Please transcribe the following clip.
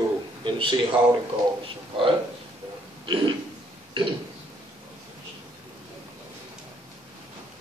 And see how it goes, okay?